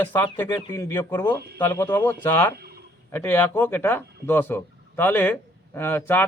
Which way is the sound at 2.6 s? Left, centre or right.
Right.